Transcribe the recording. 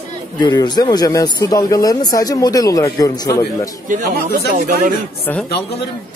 Görüyoruz değil mi hocam? Yani su dalgalarını sadece model olarak görmüş olabilirler. Ama Genel anlamda özellik dalgaların aynı. Dalgaların.